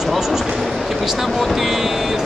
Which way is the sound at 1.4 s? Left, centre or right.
Centre.